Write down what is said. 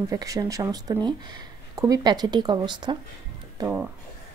Infection সমস্ত নিয়ে খুবই প্যাথেটিক অবস্থা। তো।